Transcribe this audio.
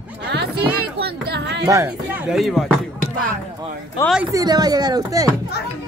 Ah, sí, cuando... Vaya, de ahí va, chico. Hoy sí le va a llegar a usted.